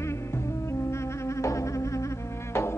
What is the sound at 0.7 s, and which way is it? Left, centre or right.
Insect, left.